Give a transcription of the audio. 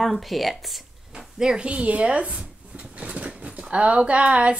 Armpits. There he is. Oh, guys,